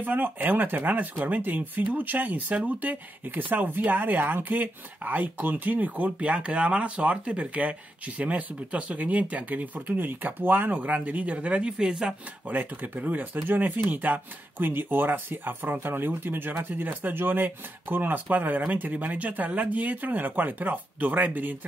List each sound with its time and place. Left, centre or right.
0.0 s speech: right; by 12.2 s centre
12.4 s speech: right